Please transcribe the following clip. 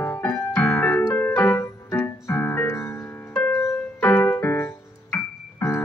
(no speech)